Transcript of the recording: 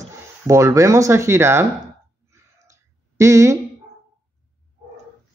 Volvemos a girar y